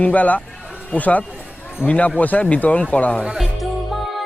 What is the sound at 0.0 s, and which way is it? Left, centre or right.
Speech, left.